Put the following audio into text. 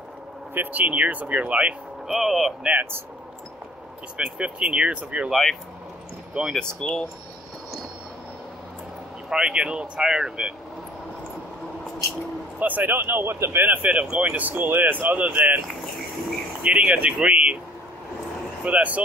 15 years of your life. Oh, gnats. You spend 15 years of your life going to school. You probably get a little tired of it. Plus, I don't know what the benefit of going to school is other than getting a degree for that.